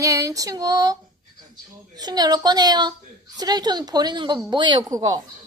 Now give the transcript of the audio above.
아니, 친구. 순열로 꺼내요. 쓰레기통에 버리는 거 뭐예요, 그거?